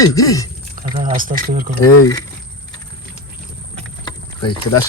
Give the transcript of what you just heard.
কাকা আস্তে আস্তে বের করো। এই চলে।